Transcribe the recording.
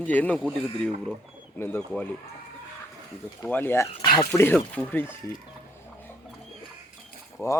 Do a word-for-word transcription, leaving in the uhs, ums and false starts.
என்ன கூட்டிட்டு தெரியும் ப்ரோ இந்த கோழி இந்த கோழியை அப்படியே பிடிச்சி.